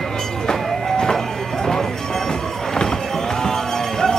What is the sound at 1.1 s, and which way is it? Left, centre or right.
Music, centre.